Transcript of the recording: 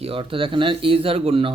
অর্থাৎ এখানে ইজ আর গণ্য।